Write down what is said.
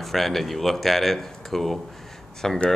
Friend and you looked at it, cool. Some girl.